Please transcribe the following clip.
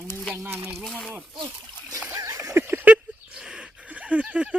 หนึ่งอย่างน้ำไม่ลงมาโลด